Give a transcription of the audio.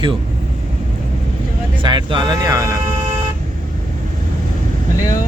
ક્યું સાઈડ તો હાલે નહીં આવે લાગે. એટલે.